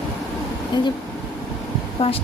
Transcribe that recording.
এই যে 5।